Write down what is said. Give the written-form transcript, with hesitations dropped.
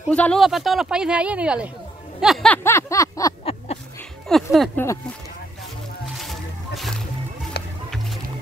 Un saludo para todos los países allí, dígale.